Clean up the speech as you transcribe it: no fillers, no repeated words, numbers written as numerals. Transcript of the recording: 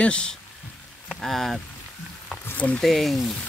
Yes. Kunting.